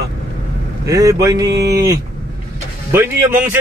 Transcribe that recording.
ए बहिनी, बहिनी यो मङ्सिर।